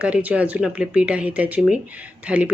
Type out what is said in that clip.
जे अजून आपले पीठ आहे त्याची मी थालीपीठ.